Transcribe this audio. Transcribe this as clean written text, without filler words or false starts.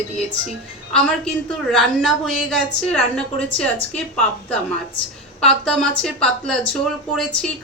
দিয়েছি। আমার কিন্তু রান্না হয়ে গেছে। রান্না করেছি আজকে পাবদা মাছ। পাবদা মাছের পাতলা ঝোল করেছি।